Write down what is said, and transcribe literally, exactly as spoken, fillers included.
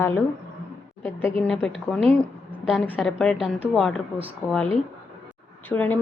పెద్ద గిన్నె పెట్టుకొని దానికి సరిపడేటంత వాటర్ పోసుకోవాలి. చూడండి.